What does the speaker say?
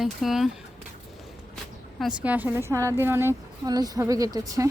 আলাইকুম। আজকে আসলে সারাদিন অনেক অলসভাবে কেটেছে।